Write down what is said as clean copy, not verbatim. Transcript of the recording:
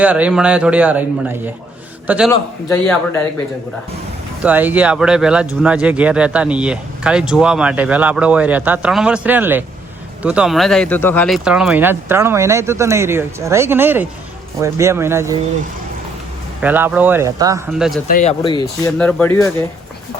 રહી બનાવીએ, થોડી વાર રહીને બનાવીએ. તો ચલો જઈએ આપણે ડાયરેક્ટ બેચરપુરા. તો આવી ગયા આપણે પહેલાં જૂના જે ઘેર રહેતા નહીં એ ખાલી જોવા માટે. પહેલાં આપણે હોય રહેતા, 3 વર્ષ રહ્યા ને. લે, તું તો હમણાં જ આવી, તું તો ખાલી 3 મહિના, 3 મહિના તું તો નહીં રહ્યો. રહી કે નહીં રહી? હોય 2 મહિના જેવી રહી. પહેલાં આપણે હોય રહેતા, અંદર જતા આપણું એસી અંદર પડ્યું હોય કે.